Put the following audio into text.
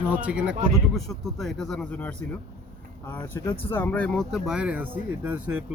হচ্ছে কিনা, কতটুকু সত্যতা এটা জানার জন্য আসছিল। আর সেটা হচ্ছে যে আমরা এই মুহূর্তে বাইরে আছি, এটা সে।